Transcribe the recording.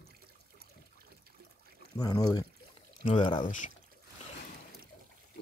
Bueno, 9 grados.